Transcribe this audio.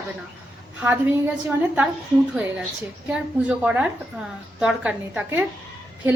না। হাত ভেঙে গেছে মানে তার খুঁত হয়ে গেছে, আর পুজো করার দরকার নেই, তাকে ফেলে।